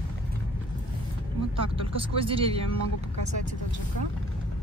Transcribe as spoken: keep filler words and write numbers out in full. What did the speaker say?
Вот так, только сквозь деревья я могу показать этот ЖК.